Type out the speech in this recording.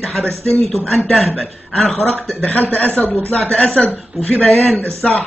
حبستني تبقى انت اهبل. أنا خرجت دخلت أسد وطلعت أسد، وفي بيان الساعة.